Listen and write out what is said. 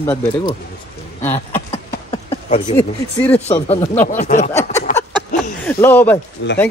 बाद भेटेको। अरू के भन्नु? सिरियस छ त, नमस्ते। ल हो भाइ। ल। Thank.